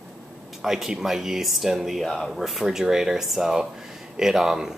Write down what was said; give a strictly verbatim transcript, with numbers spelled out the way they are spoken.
I keep my yeast in the uh, refrigerator, so it um.